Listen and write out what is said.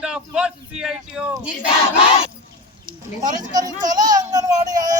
పరిష్కరించాలి అంగన్వాడీ.